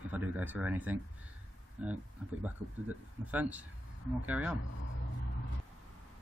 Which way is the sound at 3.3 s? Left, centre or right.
Centre.